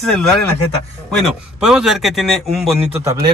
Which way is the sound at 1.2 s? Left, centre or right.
Centre.